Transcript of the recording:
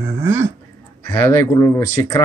هذا يقولوا له.